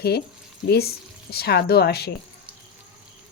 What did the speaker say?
খেয়ে বেশ স্বাদও আসে।